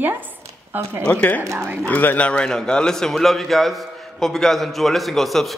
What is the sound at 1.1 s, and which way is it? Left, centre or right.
A man's voice, left.